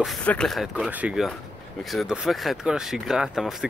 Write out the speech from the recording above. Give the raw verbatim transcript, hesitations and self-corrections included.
דופק לך את כל השגרה. וכשזה דופק לך את כל השגרה, אתה מפסיק.